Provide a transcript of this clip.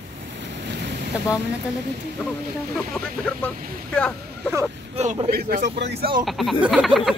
Taba mo na talaga dito. May sobrang isa oh.